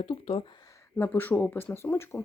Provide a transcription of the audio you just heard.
YouTube, то напишу опис на сумочку.